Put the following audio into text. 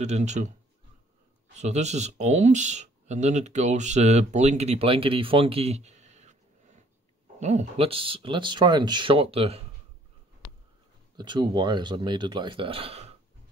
It into. So this is ohms, and then it goes blinkety blankety funky. Oh, let's try and short the two wires. I made it like that.